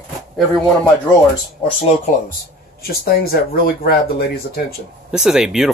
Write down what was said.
Every one of my drawers are slow close. It's just things that really grab the ladies' attention. This is a beautiful